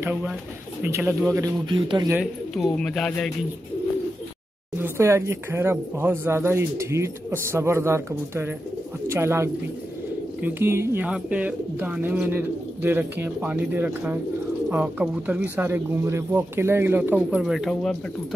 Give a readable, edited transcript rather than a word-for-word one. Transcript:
बैठा हुआ है। इंशाल्लाह दुआ करें वो भी उतर जाए तो मज़ा आ जाएगी। दोस्तों यार ये खैरा बहुत ज़्यादा ही ढीठ और सबरदार कबूतर है और चालाक भी, क्योंकि यहाँ पे दाने मैंने दे रखे हैं, पानी दे रखा है और कबूतर भी सारे घूम रहे हैं। वो अकेला इकलौता ऊपर बैठा हुआ है, बट उतर।